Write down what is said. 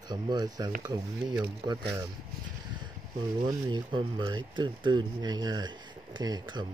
คำว่าสังคมนิยมก็ตาม ก็ล้วนมีความหมายตื้นๆง่ายๆแค่คำ